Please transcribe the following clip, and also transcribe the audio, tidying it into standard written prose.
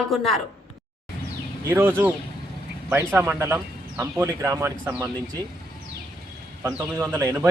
పాల్గొన్నారు. ఈరోజు భైంసా మండలం అంపోలి గ్రామానికి సంబంధించి 1980